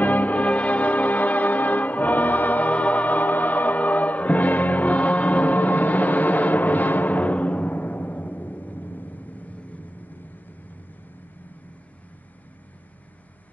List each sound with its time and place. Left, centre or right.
0.0 s church bell: left